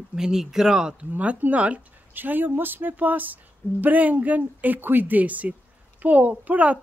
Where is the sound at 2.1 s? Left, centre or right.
Right.